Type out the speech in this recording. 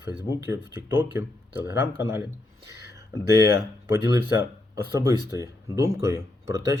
Фейсбуці, в Тіктокі, в Телеграм-каналі, де поділився особистою думкою про те,